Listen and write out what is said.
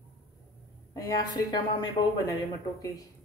અહીંયા આફ્રિકામાં અમે બહુ બનાવીએ મટોકે.